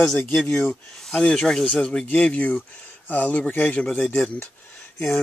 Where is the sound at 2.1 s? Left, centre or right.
Left.